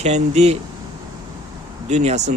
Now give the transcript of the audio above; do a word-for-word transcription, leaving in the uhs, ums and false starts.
Kendi dünyasında.